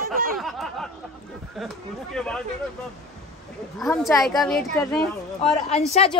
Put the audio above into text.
हम चाय का वेट कर रहे हैं और अंशा जो।